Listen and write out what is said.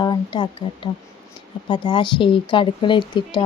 പറഞ്ഞിട്ട് ആക്കാം കേട്ടോ. അപ്പോൾ അതാ ഷെയ്ക്ക് അടുക്കള എത്തിട്ടോ.